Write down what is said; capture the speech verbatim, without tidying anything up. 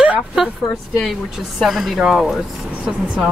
After the first day, which is seventy dollars. This doesn't sound.